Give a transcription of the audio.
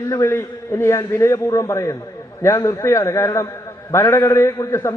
വെല്ലുവിളി എന്ന് ഞാൻ വിനയപൂർവ്വം പറയുന്നു. ഞാൻ നിർത്തുകയാണ്. കാരണം ഭരണഘടനയെക്കുറിച്ച്.